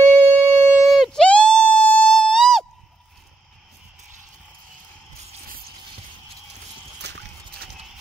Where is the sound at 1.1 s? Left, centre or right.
Centre.